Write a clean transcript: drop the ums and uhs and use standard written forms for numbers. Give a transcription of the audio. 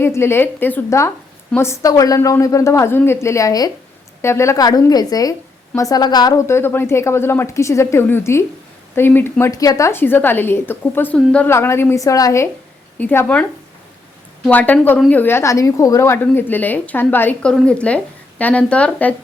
घेतलेले आहेत, ते सुद्धा मस्त गोल्डन ब्राऊन होईपर्यंत भाजून घेतलेले आहेत. ते आपल्याला काढून घ्यायचं आहे. मसाला गार होतोय तो पण इथे एका बाजूला मटकी शिजत ठेवली होती, तर ही मटकी आता शिजत आलेली आहे. तर खूपच सुंदर लागणारी मिसळ आहे. इथे आपण वाटण करून घेऊयात. आधी मी खोबरं वाटून घेतलेलं आहे, छान बारीक करून घेतलं आहे. त्यानंतर त्यात